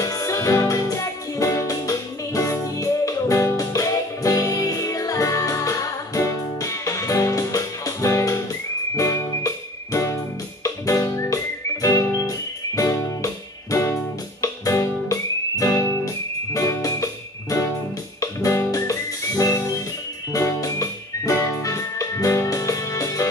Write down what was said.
Seu nome é Jacqueline, Misty, eu, tequila.